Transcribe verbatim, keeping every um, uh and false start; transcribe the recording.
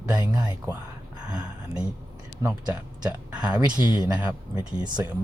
ได้ง่ายกว่าอ่าอันนี้นอกจากจะหาวิธีนะครับ วิธีเสริม